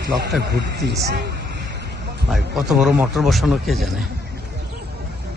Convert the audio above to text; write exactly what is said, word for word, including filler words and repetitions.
লকটা ঘুরতেইছে ভাই, কত বড় মোটর বসানো কে জানে।